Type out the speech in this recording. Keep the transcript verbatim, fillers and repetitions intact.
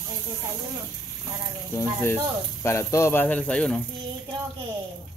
El desayuno para los, Entonces, para todos. Para todos va a ser desayuno. Sí, creo que.